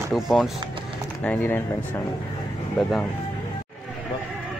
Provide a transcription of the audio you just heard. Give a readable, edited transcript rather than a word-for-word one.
£2.99 ആണ് ബദാം.